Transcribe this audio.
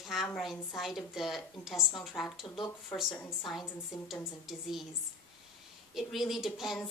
Camera inside of the intestinal tract to look for certain signs and symptoms of disease. It really depends.